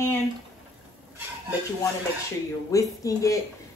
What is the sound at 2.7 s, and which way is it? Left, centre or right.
Speech, centre.